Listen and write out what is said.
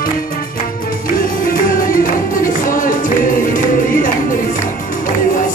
두리두리 단둘이서 두리두리 단둘이서.